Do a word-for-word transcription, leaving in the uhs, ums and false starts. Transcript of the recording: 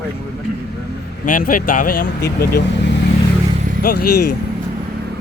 แมนไฟตาไฟหยังมันติดเบิดอยู่ ก็คือ